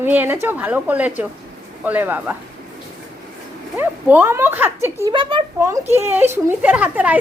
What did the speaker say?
তুমি এনেছো, ভালো করেছো। বলে বাবা, হ্যাঁ, পমও খাচ্ছে, কি ব্যাপার? পম কি এই সুমিতের হাতের?